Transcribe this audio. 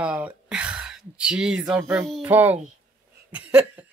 Jeez, Obrempong.